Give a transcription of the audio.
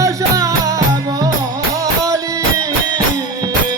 বলি।